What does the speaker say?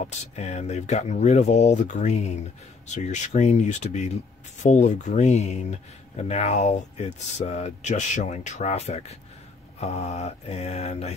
And they've gotten rid of all the green. So your screen used to be full of green, and now it's just showing traffic. And I